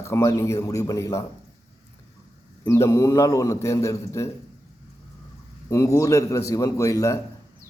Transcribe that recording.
தக்க மாதிரி நீங்கள் இதை முடிவு பண்ணிக்கலாம். இந்த 3 நாள் ஒன்று தேர்ந்தெடுத்துட்டு உங்கள் ஊரில் இருக்கிற சிவன் கோயிலில்.